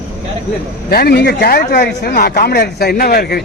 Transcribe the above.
Danny, நீங்க character artist, நான் comedy ஆர்டிஸ்டா, என்னவா இருக்கிறீங்க?